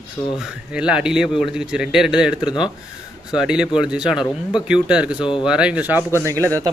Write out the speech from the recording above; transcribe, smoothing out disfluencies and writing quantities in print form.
So எல்லாம் அடியிலே போய் ஒளிஞ்சிக்கிச்சு. ரெண்டே ரெண்டு தான் எடுத்திருந்தோம். ஸோ அடியிலே போய் ஒளிஞ்சிச்சு. ஆனால் ரொம்ப க்யூட்டாக இருக்குது. ஸோ வர எங்கள் ஷாப்புக்கு வந்தவங்கள இதை தான்.